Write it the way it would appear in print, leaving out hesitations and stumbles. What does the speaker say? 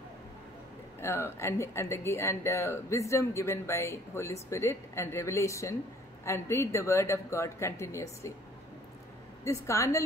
And wisdom given by Holy Spirit and revelation, and read the Word of God continuously. This carnal